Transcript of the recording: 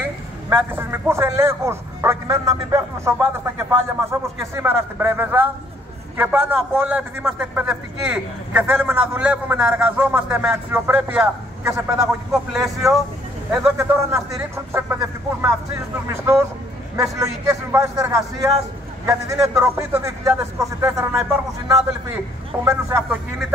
Με αντισεισμικούς ελέγχους προκειμένου να μην πέφτουν σοβάδες στα κεφάλια μας όπως και σήμερα στην Πρέβεζα. Και πάνω απ' όλα, επειδή είμαστε εκπαιδευτικοί και θέλουμε να δουλεύουμε, να εργαζόμαστε με αξιοπρέπεια και σε παιδαγωγικό πλαίσιο, εδώ και τώρα να στηρίξουν τους εκπαιδευτικούς με αυξήσεις στους μισθούς, με συλλογικές συμβάσεις εργασίας, γιατί είναι ντροπή το 2024 να υπάρχουν συνάδελφοι που μένουν σε αυτοκίνητα.